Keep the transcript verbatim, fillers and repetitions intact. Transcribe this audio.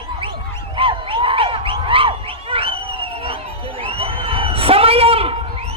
సమయం.